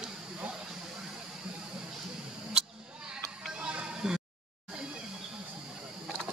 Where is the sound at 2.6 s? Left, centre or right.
Centre.